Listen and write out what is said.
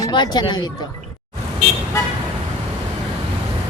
ತುಂಬ ಚೆನ್ನಾಗಿತ್ತು.